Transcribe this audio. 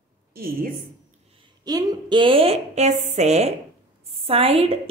Is in ASA, side